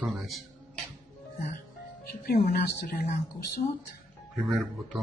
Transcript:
Botones. Da. Și primul nasture l-am cusut. Primer botón.